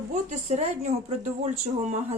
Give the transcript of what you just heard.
Роботи середнього продовольчого магазину.